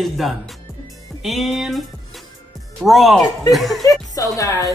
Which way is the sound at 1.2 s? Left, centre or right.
Centre.